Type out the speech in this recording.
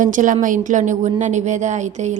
చంచలమ్మ ఇంట్లోని ఉన్న నివేద అయితే.